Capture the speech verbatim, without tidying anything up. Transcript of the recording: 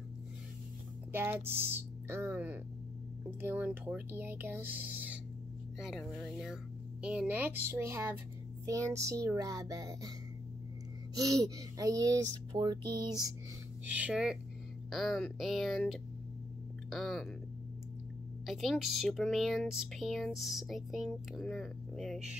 That's, um, Villain Porky, I guess. I don't really know. And next we have Fancy Rabbit. I used Porky's shirt, um, and, um, I think Superman's pants, I think. I'm not very sure.